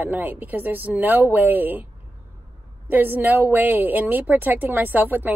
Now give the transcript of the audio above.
Night, because there's no way. There's no way. And me protecting myself with my